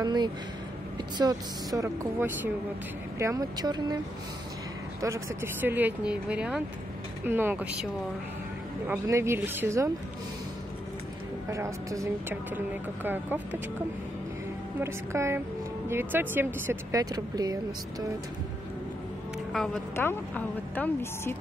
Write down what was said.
Штаны 548, вот прямо черные. Тоже, кстати, все летний вариант. Много всего. Обновили сезон. Пожалуйста, замечательная какая кофточка морская. 975 рублей она стоит. А вот там висит.